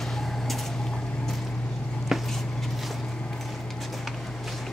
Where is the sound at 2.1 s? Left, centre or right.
Centre.